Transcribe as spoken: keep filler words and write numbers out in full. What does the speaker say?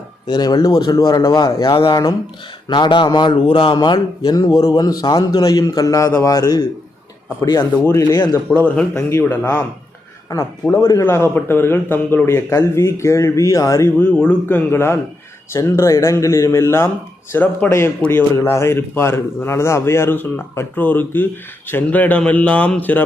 இதனை வள்ளுவர் சொல்லுவார் அல்லவா, யாதானும் நாடாமால் ஊராமால் என் ஒருவன் சாந்துணையும் கல்லாதவாறு. அப்படி அந்த ஊரிலே அந்த புலவர்கள் தங்கிவிடலாம். ஆனால் புலவர்களாகப்பட்டவர்கள் தங்களுடைய கல்வி, கேள்வி, அறிவு, ஒழுக்கங்களால் சென்ற இடங்களிலுமெல்லாம் சிறப்படையக்கூடியவர்களாக இருப்பார்கள். அதனால தான் ஔவையாரும் சொன்னார், கற்றோருக்கு சென்ற இடமெல்லாம் சிறப்பு.